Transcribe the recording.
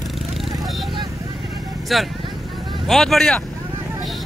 चल, बहुत बढ़िया।